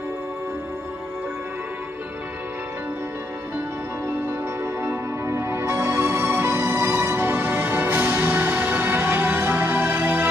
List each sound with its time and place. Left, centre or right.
4.8 s music: right